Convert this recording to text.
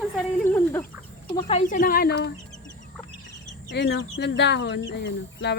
Ang sariling mundo. Kumakain siya ng ano. Ayun o, ng dahon. Ayun o, flower.